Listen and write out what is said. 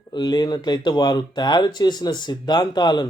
లేనట్లయితే వారు తయారు చేసిన సిద్ధాంతాలను.